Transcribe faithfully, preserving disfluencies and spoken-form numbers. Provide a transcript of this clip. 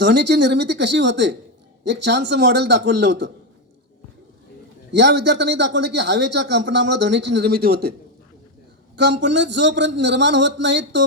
ध्वनीची निर्मिती कशी होते, एक छानसं मॉडेल दाखवलेलं होतं. या विद्यार्थ्यांनी दाखवलं की हवेच्या कंपनामुळे ध्वनीची निर्मिती होते. कंपन जोपर्यंत निर्माण होत नाही तो.